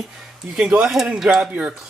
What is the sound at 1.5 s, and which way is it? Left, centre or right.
Speech, right.